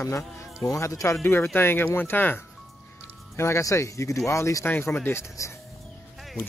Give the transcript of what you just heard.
Now. We don't have to try to do everything at one time. And like I say, you can do all these things from a distance. We